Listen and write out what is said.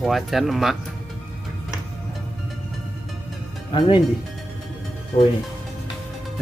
Wajan emak. Anu ini. Oh ini.